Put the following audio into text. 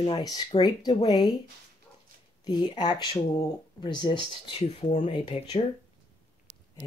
And I scraped away the actual resist to form a picture.